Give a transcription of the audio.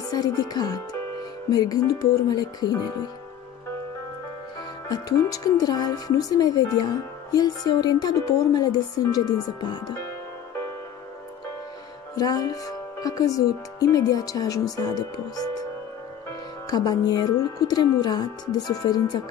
S-a ridicat, mergând după urmele câinelui. Atunci când Ralph nu se mai vedea, el se orienta după urmele de sânge din zăpadă. Ralph a căzut imediat ce a ajuns la adăpost. Cabanierul, cutremurat de suferința.